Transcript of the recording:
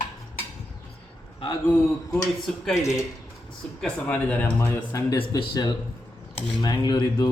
ಹಾಗೂ ಕೋಳಿ ಸುಕ್ಕ ಇದೆ, ಸುಕ್ಕ ಸಹ ಮಾಡಿದ್ದಾರೆ ಅಮ್ಮ. ಇವತ್ತು ಸಂಡೇ ಸ್ಪೆಷಲ್ ಮ್ಯಾಂಗ್ಳೂರಿದ್ದು.